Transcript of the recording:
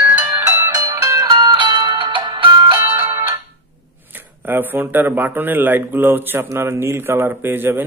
ফোনটার বাটনের লাইটগুলো হচ্ছে আপনারা নীল কালার পেয়ে যাবেন।